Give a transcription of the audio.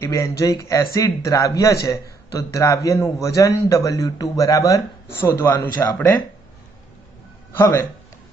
એ benzoic acid દ્રાવ્ય છે, તો દ્રાવ્યનું વજન W2 બરાબર શોધવાનું છે આપણે. હવે.